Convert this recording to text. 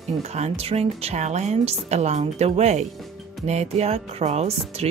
Encountering challenges along the way, Nedya crossed